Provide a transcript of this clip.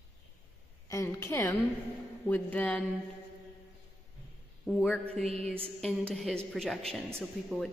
And Kim would then work these into his projection so people would